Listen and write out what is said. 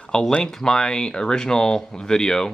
I'll link my original video.